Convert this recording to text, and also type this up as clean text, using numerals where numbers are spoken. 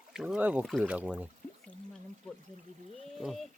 เอ้ย บ่คือดอกมื้อนี้ สมมาน้ำกรดเพิ่นดีๆ